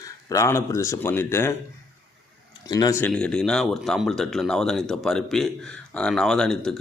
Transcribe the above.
பிராண பிரதிஷ்டை பண்ணிவிட்டு என்ன செய்யணும்னு கேட்டிங்கன்னா, ஒரு தாம்பூல் தட்டில் நவதானியத்தை பரப்பி அந்த நவதானியத்துக்கு.